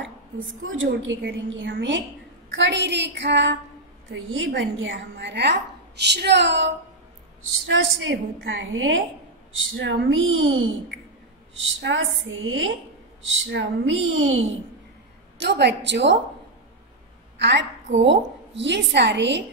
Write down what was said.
उसको जोड़ के करेंगे हम एक खड़ी रेखा। तो ये बन गया हमारा श्र। श्र से होता है श्रमिक। श्र से श्रमिक। तो बच्चों, आपको ये सारे।